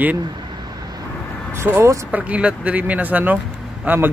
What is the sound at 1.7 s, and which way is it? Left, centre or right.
Speech, right.